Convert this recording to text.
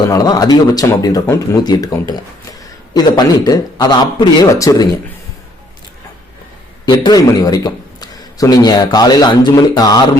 அதனால தான் அதிகபட்சம் அப்படின்ற கவுண்ட் 108 கவுண்ட்டுங்க. இதை பண்ணிட்டு அதை அப்படியே வச்சிடுறீங்க 8:30 மணி வரைக்கும். ஸோ நீங்கள் காலையில் 5 மணி 6.